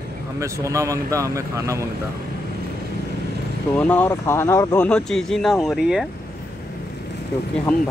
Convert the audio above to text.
हमें सोना मांगता, हमें खाना मांगता। सोना और खाना और दोनों चीज़ ही ना हो रही है, क्योंकि हम।